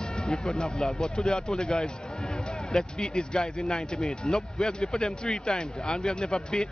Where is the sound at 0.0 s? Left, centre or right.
Left.